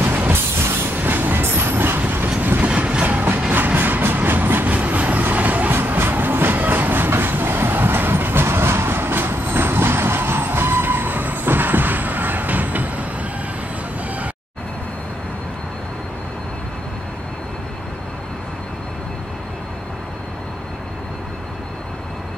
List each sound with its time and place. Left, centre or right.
0.0 s music: right
0.9 s train: right
2.6 s train: right
4.6 s vehicle: right